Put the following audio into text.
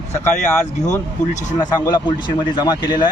सकाळी आज घेऊन पोलीस स्टेशनला, सांगोला पोलीस स्टेशनमध्ये जमा केलेला आहे.